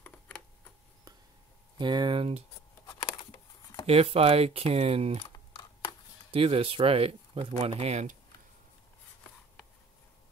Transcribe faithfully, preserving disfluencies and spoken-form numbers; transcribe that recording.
And if I can do this right with one hand,